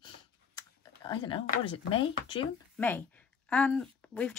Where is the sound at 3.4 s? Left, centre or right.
Centre.